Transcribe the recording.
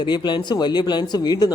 ചെറിയ പ്ലാന്റ്സും വലിയ പ്ലാന്റ്സും വീണ്ടും.